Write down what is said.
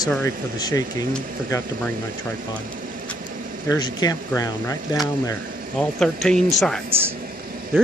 Sorry for the shaking, forgot to bring my tripod. There's your campground right down there. All 13 sites. There.